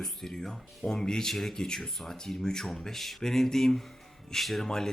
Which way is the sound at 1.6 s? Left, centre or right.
Centre.